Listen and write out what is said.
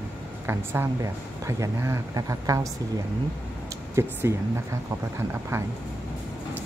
การสร้างแบบพญานาคนะคะ9 เศียร7 เศียรนะคะขอประทานอภัย